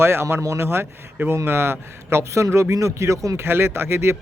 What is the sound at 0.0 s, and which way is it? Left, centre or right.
A man's voice, right.